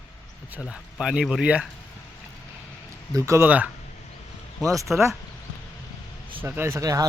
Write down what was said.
चला, पाणी भरूया. धुकं बघा, मस्त ना? सकाळी सकाळी हा.